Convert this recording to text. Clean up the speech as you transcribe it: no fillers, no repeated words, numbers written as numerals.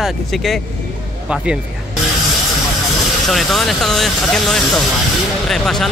Así que paciencia. Sobre todo han estado haciendo esto, repasando.